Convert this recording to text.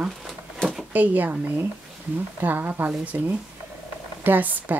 အိတ်ရမယ်နော်။ဒါကဘာလဲဆိုရင် dust bag။